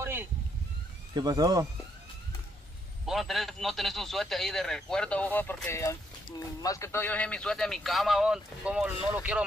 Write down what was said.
¿Qué pasó? Vos no tenés un suéter ahí de recuerdo, vos, porque más que todo yo dejé mi suéter en mi cama, vos, como no lo quiero.